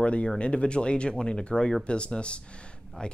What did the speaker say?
Whether you're an individual agent wanting to grow your business, I